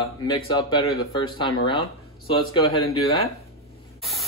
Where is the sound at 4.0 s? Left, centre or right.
Centre.